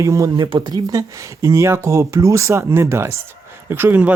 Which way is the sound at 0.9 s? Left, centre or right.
Right.